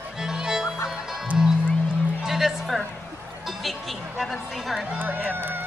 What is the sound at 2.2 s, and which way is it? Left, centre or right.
Music, centre.